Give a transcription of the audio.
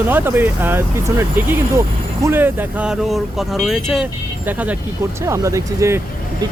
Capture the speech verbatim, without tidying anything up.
নয়, তবে আহ, পিছনের ডিকি কিন্তু খুলে দেখানোর কথা রয়েছে। দেখা যাক কি করছে। আমরা দেখছি যে।